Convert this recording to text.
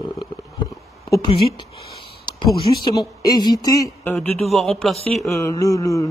au plus vite pour justement éviter de devoir remplacer le